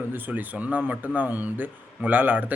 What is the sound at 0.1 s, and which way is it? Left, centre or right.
Speech, right.